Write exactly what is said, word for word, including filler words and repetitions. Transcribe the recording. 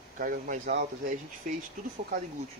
Cargas mais altas, aí a gente fez tudo focado em glúteo.